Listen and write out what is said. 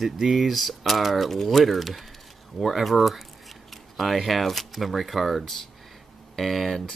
These are littered wherever I have memory cards, and